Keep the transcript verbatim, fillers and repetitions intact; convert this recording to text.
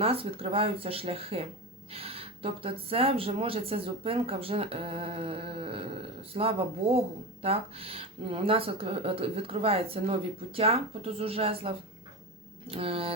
Нас відкриваються шляхи. Тобто це вже може, ця зупинка вже, е, слава Богу, так? У нас відкриваються нові пуття по тузу жезлов. Е,